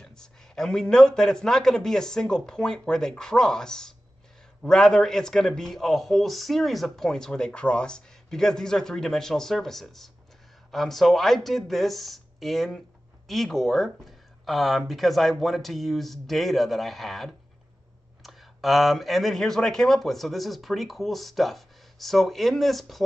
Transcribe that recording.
And we note that it's not going to be a single point where they cross. Rather, it's going to be a whole series of points where they cross because these are three-dimensional surfaces. So I did this in Igor because I wanted to use data that I had. And then here's what I came up with. So this is pretty cool stuff. So in this plot,